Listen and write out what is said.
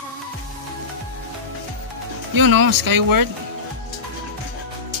You know, Skyworth.